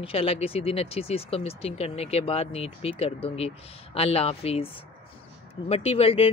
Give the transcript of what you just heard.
इंशाल्लाह किसी दिन अच्छी सी इसको मिस्टिंग करने के बाद नीट भी कर दूँगी। अल्लाह हाफिज़। मट्टी वेल्डेड।